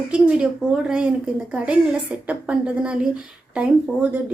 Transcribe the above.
Cooking video போடுறேன். எனக்கு இந்த கடைங்களை செட்டப் பண்ணுறதுனாலே டைம் போகுது.